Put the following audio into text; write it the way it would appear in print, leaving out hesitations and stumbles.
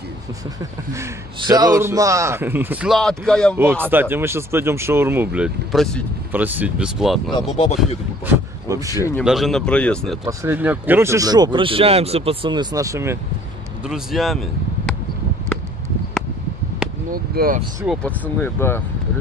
Шаурма! Сладкая вата! О, кстати, мы сейчас пойдем шаурму, блядь. Просить. Просить бесплатно. Да, бо бабок нету тупо. Вообще. Даже на проезд нет. Последняя кофе, блядь, короче, что, прощаемся, пацаны, с нашими друзьями. Ну да, все, пацаны, да.